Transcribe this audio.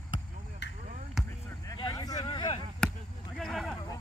You only have three. Yeah, you're good, you're good. I got it, I got it.